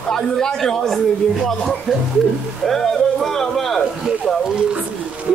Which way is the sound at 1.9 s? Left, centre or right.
Centre.